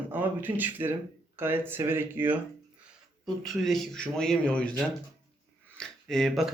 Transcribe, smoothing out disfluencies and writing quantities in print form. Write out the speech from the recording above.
Ama bütün çiftlerim gayet severek yiyor. Bu tüydeki kuşum o yemiyor o yüzden. Bakın.